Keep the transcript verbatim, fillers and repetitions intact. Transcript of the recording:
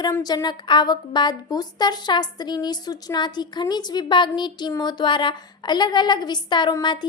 વિક્રમજનક આવક બાદ ભૂસ્તર શાસ્ત્રીની સૂચનાથી ખનીજ વિભાગની ટીમો દ્વારા અલગ અલગ વિસ્તારોમાંથી.